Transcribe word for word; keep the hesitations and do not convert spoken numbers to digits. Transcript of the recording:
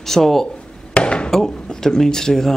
So, oh, didn't mean to do that.